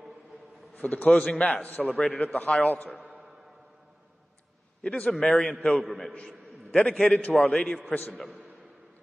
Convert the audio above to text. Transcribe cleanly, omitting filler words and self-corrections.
For the closing Mass celebrated at the high altar. It is a Marian pilgrimage dedicated to Our Lady of Christendom.